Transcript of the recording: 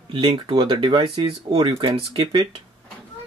Link to other devices, or you can skip it.